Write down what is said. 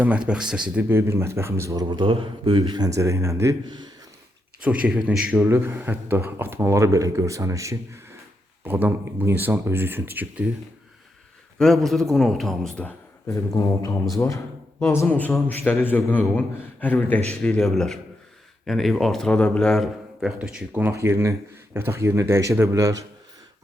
Mətbəx hissəsidir. Böyük bir mətbəximiz var burada. Böyük bir pəncərə iləndir. Çox keyfiyyətlə iş görülüb. Hətta atmaları belə görsənir ki, bu adam, bu insan özü üçün tikibdir. Və burada da qonaq otağımızdır. Belə bir qonaq otağımız var. Lazım olsa müştəri zövqünə uyğun hər bir dəyişiklik eləyə bilər. Yəni ev artıra da bilər və yaxud da ki, qonaq yerini, yataq yerini dəyişə də bilər.